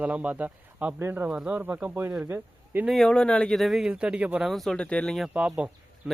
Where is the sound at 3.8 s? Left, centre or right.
Centre.